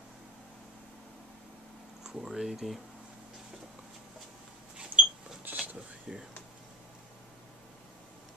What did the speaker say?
480. Bunch of stuff here.